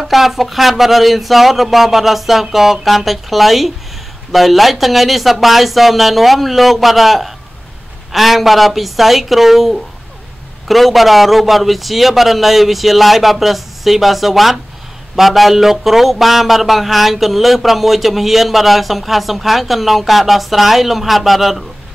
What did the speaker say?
ការហ្វឹកហាត់បាទរៀនសូត្ររបស់បាទសិស្សក៏កាន់តែខ្លី។ ដោយឡែកថ្ងៃនេះសបាយសូមណែនាំលោកបាទអាងបាទពិសីគ្រូបាទរូបបាទវិទ្យាបាទនៃវិទ្យាល័យបាទព្រះស៊ីបាទសវត្តបាទដែលលោកគ្រូបានបាទបង្ហាញគន្លឹះ6ជំហានបាទសំខាន់សំខាន់ក្នុងការដោះស្រាយលំហាត់បាទ។